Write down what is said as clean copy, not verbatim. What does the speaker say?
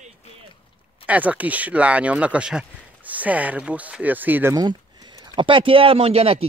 Ez a kis lányomnak a Szerbusz, a Sailor Moon. A Peti elmondja neki.